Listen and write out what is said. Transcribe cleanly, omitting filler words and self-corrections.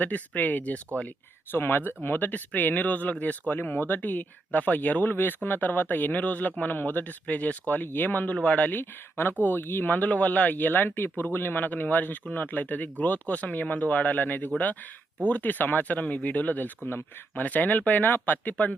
మొదటి స్ప్రే చేసుకోవాలి. సో మొదటి స్ప్రే ఎన్ని రోజులకు చేసుకోవాలి, మొదటి దఫా ఎరువులు వేసుకున్న తర్వాత ఎన్ని రోజులకు మనం మొదటి స్ప్రే చేసుకోవాలి, ఏ మందులు వాడాలి, మనకు ఈ మందుల వల్ల ఎలాంటి పురుగుల్ని మనకు నివారించుకున్నట్లయితుంది, గ్రోత్ కోసం ఏ మందు వాడాలి అనేది కూడా పూర్తి సమాచారం ఈ వీడియోలో తెలుసుకుందాం. మన ఛానల్ పైన పత్తి పంట